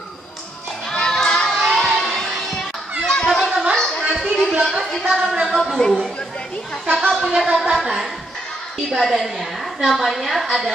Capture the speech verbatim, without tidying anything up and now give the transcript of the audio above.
Teman-teman, nanti di belakang kita akan menangkap burung. Kakak punya tantangan di badannya, namanya adalah.